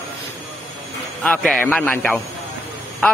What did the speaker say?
OK，慢慢走。